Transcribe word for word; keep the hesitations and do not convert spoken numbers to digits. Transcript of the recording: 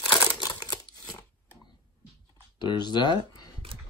There's that.